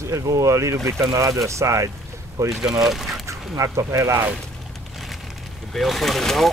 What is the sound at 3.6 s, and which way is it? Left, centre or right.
Speech, right.